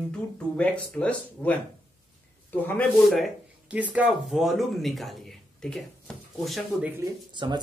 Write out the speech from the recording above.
Into 2x plus 1। तो हमें बोल रहा है कि इसका वॉल्यूम निकालिए, ठीक है। क्वेश्चन को देख लिए, समझ।